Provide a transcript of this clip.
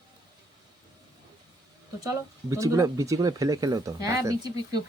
তো চলো বিচিগুলো ফেলে খেলো তো। হ্যাঁ, বিচি।